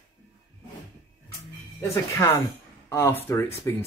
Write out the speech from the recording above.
There's a can after it's been